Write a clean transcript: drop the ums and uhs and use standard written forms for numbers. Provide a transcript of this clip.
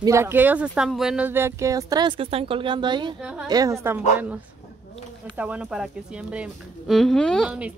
Mira, aquellos están buenos, ve aquellos tres que están colgando ahí. Ajá, esos están buenos. Está bueno para que siembre unos mis.